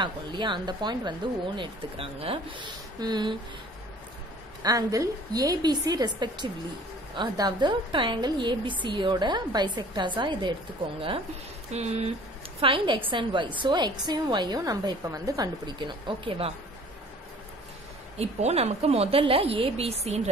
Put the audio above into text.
ஆகும் இல்லையா? அந்த பாயிண்ட் வந்து ஓன்னு எடுத்துக்கிறாங்க. Angle ABC respectively, அதாவது ட்ரையாங்கிள் ஏபிசியோட பைசெக்டாஸா இதை எடுத்துக்கோங்க. Find x and y. So எக்ஸையும் ஒய்யும் நம்ம இப்போ வந்து கண்டுபிடிக்கணும். ஓகேவா? இப்போ நமக்கு முதல்ல ஏபிசின்ற